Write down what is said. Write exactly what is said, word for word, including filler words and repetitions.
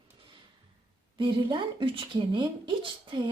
Verilen üçgenin iç teğet